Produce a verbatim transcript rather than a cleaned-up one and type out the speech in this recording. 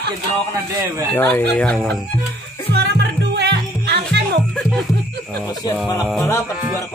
Ya iya ngon. Suara merdu angkai mo. Apa? Balap-balap.